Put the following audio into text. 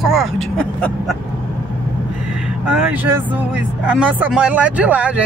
Ai, Jesus. A nossa mãe é lá de lá, gente.